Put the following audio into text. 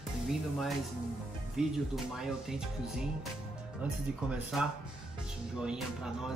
Bem-vindo a mais um vídeo do My Authentic Cuisine. Antes de começar, deixa um joinha para nós.